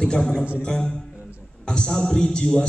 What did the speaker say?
Ketika menemukan Asabri Jiwa.